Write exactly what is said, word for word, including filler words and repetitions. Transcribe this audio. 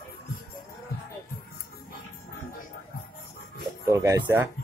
Betul guys ya.